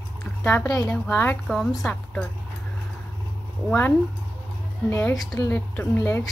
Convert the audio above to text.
ତାପରେ ଆଇଲା, what comes after one next.